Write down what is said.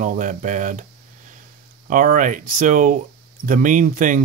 All that bad. All right, so the main thing.